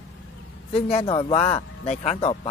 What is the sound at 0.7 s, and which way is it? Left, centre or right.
Speech, left.